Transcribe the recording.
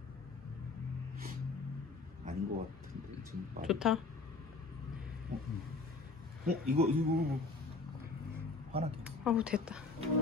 아닌 것 같은데 지금 말이. 좋다. 어? 이거 환하게. 아우, 됐다.